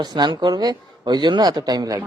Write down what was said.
স্নান করবে, ওই জন্য এত টাইম লাগে।